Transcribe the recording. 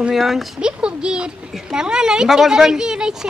Yanjye. Bikubwira na mwana w'i Kigali ugira iki?